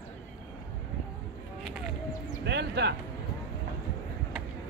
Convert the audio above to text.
Delta.